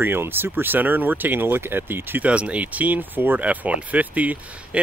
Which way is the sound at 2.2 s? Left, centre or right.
Centre.